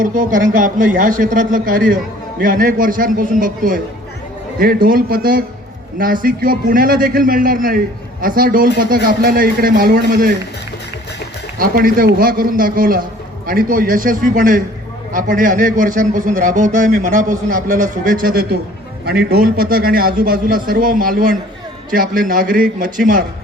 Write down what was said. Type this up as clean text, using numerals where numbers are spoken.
करतो, कारण का आपलं ह्या क्षेत्रातलं कार्य मी अनेक वर्षांपासून बघतोय. हे ढोल पथक नाशिक किंवा पुण्याला देखील मिळणार नाही असा ढोल पथक आपल्याला इकडे मालवणमध्ये आपण इथे उभा करून दाखवला आणि तो यशस्वीपणे आपण हे अनेक वर्षांपासून राबवताय. मी मनापासून आपल्याला शुभेच्छा देतो आणि ढोल पथक आणि आजूबाजूला सर्व मालवणचे आपले नागरिक, मच्छीमार.